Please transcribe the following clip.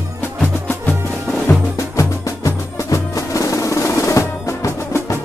(no speech)